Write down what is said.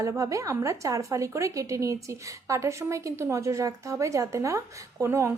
ভালোভাবে আমরা চার ফালি করে কেটে নিয়েছি। কাটার সময় কিন্তু নজর রাখতে হবে যাতে না কোনো অংশ।